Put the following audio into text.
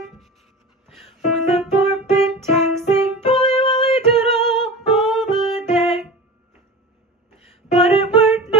With a poor bit taxing Polly Wolly Doodle all the day. But it weren't.